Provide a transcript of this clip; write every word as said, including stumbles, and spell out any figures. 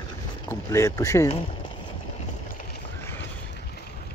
Kumpleto siya, yun.